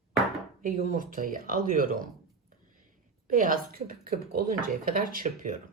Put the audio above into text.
Ve yumurtayı alıyorum. Beyaz köpük köpük oluncaya kadar çırpıyorum.